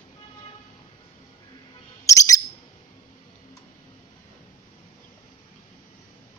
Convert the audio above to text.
(no speech)